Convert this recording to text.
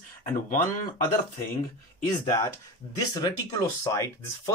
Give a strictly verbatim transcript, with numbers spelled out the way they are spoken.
And one other thing is that this reticulocyte, this first